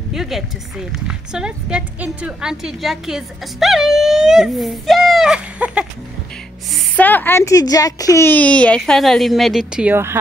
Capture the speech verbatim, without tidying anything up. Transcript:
You get to see it. So let's get into Auntie Jackie's stories. Yeah. So Auntie Jackie, I finally made it to your house.